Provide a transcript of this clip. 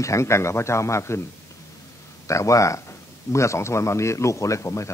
แข็งแกร่งกับพระเจ้ามากขึ้น แต่ว่าเมื่อ2-3 วันมานี้ลูกคนเล็กผมไม่ส